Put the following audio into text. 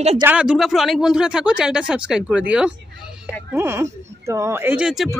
যারা দুর্গাপুরে অনেক বন্ধুরা থাকো, চ্যানেলটা সাবস্ক্রাইব করে দিও। তো এই যে হচ্ছে।